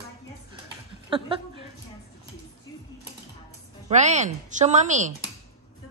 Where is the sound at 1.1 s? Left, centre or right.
Centre.